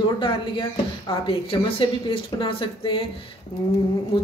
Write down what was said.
डाल लिया। आप एक चम्मच से भी पेस्ट बना सकते हैं।